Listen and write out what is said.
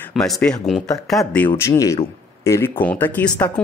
mas pergunta cadê o dinheiro. Ele conta que está com